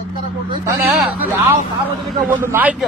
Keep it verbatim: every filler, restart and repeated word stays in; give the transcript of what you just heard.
ತಾನೇ ಯಾವ ಸಾರ್ವಜನಿಕ ಒಂದು ನಾಯ್ಕ.